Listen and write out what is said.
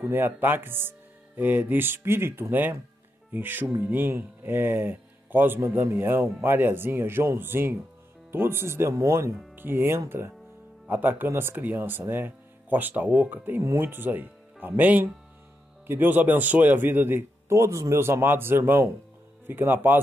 Né? Ataques de espírito, né? Em Chumirim, Cosme Damião, Mariazinha, Joãozinho, todos esses demônios que entram atacando as crianças, né? Costa Oca, tem muitos aí. Amém? Que Deus abençoe a vida de todos os meus amados irmãos. Fique na paz.